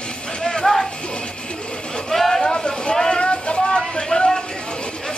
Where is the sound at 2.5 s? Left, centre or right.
Left.